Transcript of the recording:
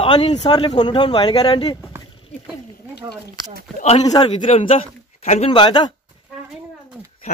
अनिल सरले फोन उठाउनु भएन क्यारे aunty? Anil sir भित्र हुन्छ। खानपिन भयो त?